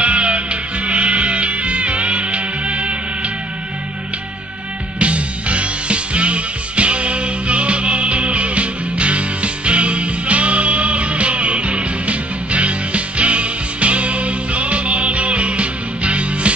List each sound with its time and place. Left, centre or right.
0.0 s music: right
4.9 s music: right